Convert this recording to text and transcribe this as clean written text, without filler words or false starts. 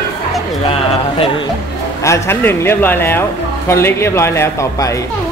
บ๊ายบาย ชั้นหนึ่งเรียบร้อยแล้ว คนเล็กเรียบร้อยแล้วต่อไป